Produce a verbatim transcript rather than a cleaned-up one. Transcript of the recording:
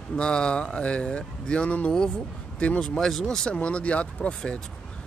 Na, é, de Ano Novo, temos mais uma semana de ato profético.